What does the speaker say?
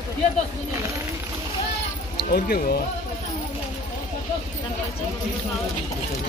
और के भयो?